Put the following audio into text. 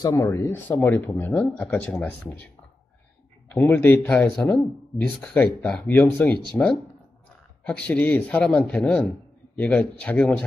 Summary 보면은 아까 제가 말씀드린 거. 동물 데이터에서는 리스크가 있다. 위험성이 있지만 확실히 사람한테는 얘가 작용을 잘